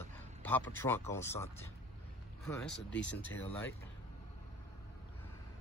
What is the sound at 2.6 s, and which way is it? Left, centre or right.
Speech, left.